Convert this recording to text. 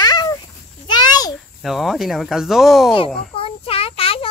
Đây. Đó chính là con cá rô. Con cá rô.